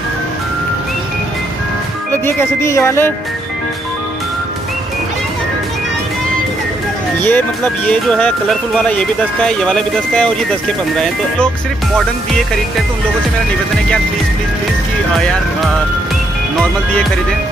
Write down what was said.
दिए कैसे दिए ये वाले? ये मतलब ये जो है कलरफुल वाला ये भी 10 का है, ये वाला भी 10 का है और ये 10 के 15 है। तो लोग सिर्फ मॉडर्न दिए खरीदते हैं, तो उन लोगों से मेरा निवेदन है कि यार please please please कि यार नॉर्मल दिए खरीदें।